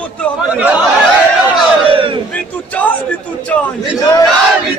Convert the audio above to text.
করতে হবে। বিদ্যুৎ চাই, বিদ্যুৎ চাই।